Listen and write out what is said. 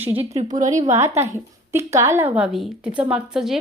जी त्रिपुरारी वात आहे ती का लावावी, तिचं मागचं जे